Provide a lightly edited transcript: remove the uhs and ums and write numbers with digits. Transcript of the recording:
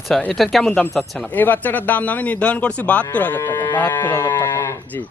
আচ্ছা, এটার কেমন দাম চাচ্ছেন আপনি? এই বাচ্চাটার দাম আমি নির্ধারণ করছি 72,000 টাকা। 72,000 টাকা। জি।